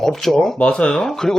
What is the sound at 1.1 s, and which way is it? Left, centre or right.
Speech, centre.